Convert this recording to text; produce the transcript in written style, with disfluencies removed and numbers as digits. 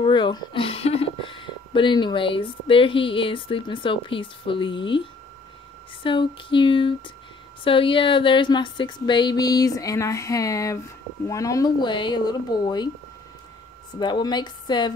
Real. But anyways, there he is sleeping so peacefully. So cute. So yeah, there's my 6 babies, and I have one on the way, a little boy. So that will make 7.